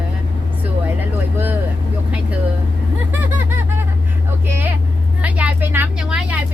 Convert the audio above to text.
สวยและรวยเวอร์ ยกให้เธอ โอเค แล้วยายไปน้ำยังว่ายายไป